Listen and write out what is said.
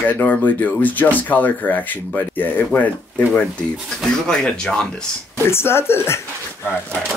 I normally do. It was just color correction, but yeah, it went deep. You look like you had jaundice. It's not that. All right, all right.